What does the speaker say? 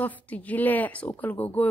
Soft jileec u kala gogoy.